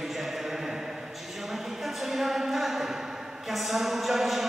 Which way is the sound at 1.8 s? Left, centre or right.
Centre.